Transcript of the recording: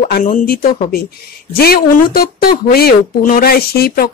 আনন্দিত হবে। যে অনুতপ্ত হয়েও পুনরায় সেই প্রকার।